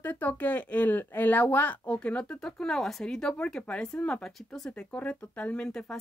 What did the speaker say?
Te toque el agua o que no te toque un aguacerito porque pareces mapachito, se te corre totalmente fácil.